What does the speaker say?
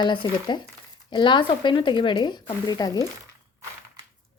ಎಲ್ಲ ಸಿಗುತ್ತೆ. ಎಲ್ಲ ಸೊಪ್ಪೇನೂ ತೆಗಿಬೇಡಿ ಕಂಪ್ಲೀಟಾಗಿ.